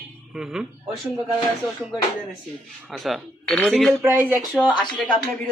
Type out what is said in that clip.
হুম হুম অসংখ্য কালার আছে, অসংখ্য ডিজাইন আছে। আচ্ছা, এর মধ্যে সিঙ্গেল প্রাইস 180 টাকা। আপনার ভিডিও।